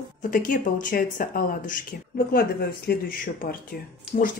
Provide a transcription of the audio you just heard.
Вот такие получаются оладушки. Выкладываю в следующую партию. Можете